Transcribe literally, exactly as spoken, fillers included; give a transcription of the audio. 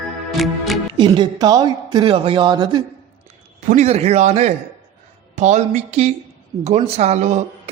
இன்று தாய் திரு அவையானது புனிதர்களான பால்மிக்கி, கோன்சாலோ.